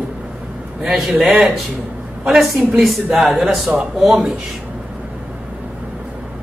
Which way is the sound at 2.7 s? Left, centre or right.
Centre.